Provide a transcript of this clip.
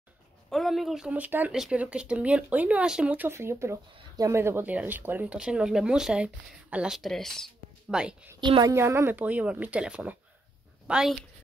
Hola amigos, ¿cómo están? Espero que estén bien. Hoy no hace mucho frío, pero ya me debo de ir a la escuela. Entonces nos vemos a las 3. Bye. Y mañana me puedo llevar mi teléfono. Bye.